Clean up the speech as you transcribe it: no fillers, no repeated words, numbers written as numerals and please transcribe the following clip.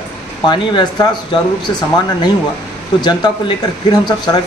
पानी व्यवस्था सुचारू रूप से सामान्य नहीं हुआ तो जनता को लेकर फिर हम सब सड़क।